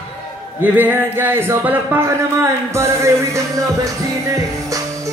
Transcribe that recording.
Give a hand, guys. So, palakpakan naman para kay Rhythm Love and Gine.